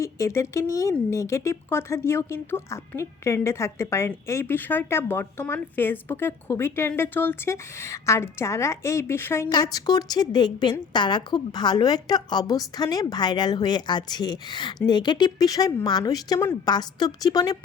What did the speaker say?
এদেরকে নিয়ে নেগেটিভ কথা দিয়েও কিন্তু আপনি ট্রেন্ডে থাকতে পারেন। এই বিষয়টা বর্তমান ফেসবুকে খুবই ট্রেন্ডে চলছে। আর যারা এই বিষয় নিয়ে কাজ করছে দেখবেন তারা খুব ভালো একটা অবস্থানে ভাইরাল হয়ে আছে। নেগেটিভ বিষয় মানুষ যেমন বাস্তব জীবনে।